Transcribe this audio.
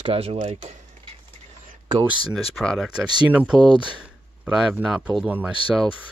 Guys are like ghosts in this product. I've seen them pulled, but I have not pulled one myself.